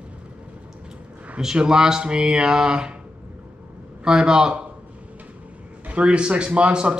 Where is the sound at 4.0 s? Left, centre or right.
Centre.